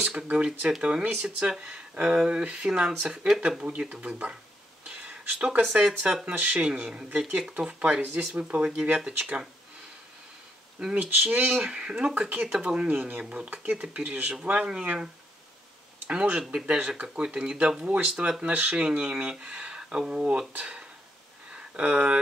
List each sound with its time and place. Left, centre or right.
0.0 s speech: right
3.4 s speech: right
8.1 s speech: centre
8.4 s speech: right
9.0 s speech: centre
10.8 s speech: centre
11.2 s speech: right
11.5 s speech: centre
12.1 s speech: right
12.4 s speech: centre
16.1 s speech: centre
21.5 s a sound: right